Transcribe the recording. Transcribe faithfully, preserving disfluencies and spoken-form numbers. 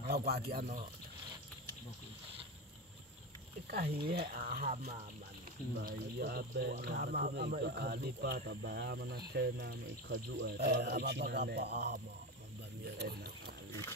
Kwa ano. Ikahiye aha mama. Ba ya be na ama ikajua. Ama.